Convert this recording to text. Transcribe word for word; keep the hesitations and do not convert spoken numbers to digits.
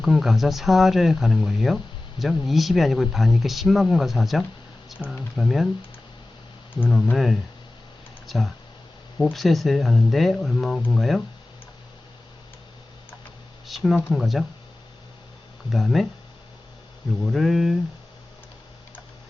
가서 사를 가는 거예요. 그죠? 이십이 아니고 반이니까 십만큼 가서 하죠. 자, 그러면 요 놈을 자, offset을 하는데 얼마만큼 가요? 십만큼 가죠. 그 다음에 요거를.